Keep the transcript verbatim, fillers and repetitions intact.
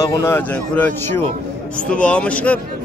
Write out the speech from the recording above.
G'unajin, kurachi yo'q. Suti bormi chiqib?